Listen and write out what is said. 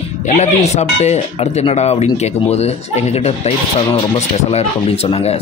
எல்லாத்தையும் சாப்பிட்டு அடுத்து என்னடா அப்படின்னு கேட்கும்போது எங்ககிட்ட தயிர் சாதம் ரொம்ப ஸ்பெஷலாக இருக்கும் அப்படின்னு சொன்னாங்க.